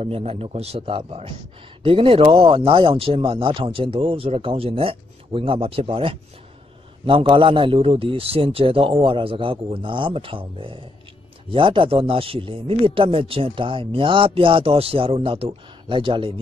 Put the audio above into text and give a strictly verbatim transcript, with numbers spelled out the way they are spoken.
မြတ်၌နှုတ်ခွန်းဆက်သပါတယ်။ဒီကနေ့တော့နားယောင်ခြင်းမှနားထောင်ခြင်းတို့ဆိုတဲ့ခေါင်းစဉ်နဲ့ဝေငှမှာဖြစ်ပါတယ်။နောင်ကာလ၌လူတို့သည်စင်ကြယ်သောဩဝါဒစကားကိုနားမထောင်ပဲရတတ်သောနားရှိလျှင်မိမိတပ်မက်ခြင်းအတိုင်းများပြားသောဆရာတို့နောက်သို့လိုက်ကြလိမ့်မည်။